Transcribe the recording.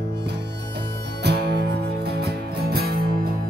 (no speech)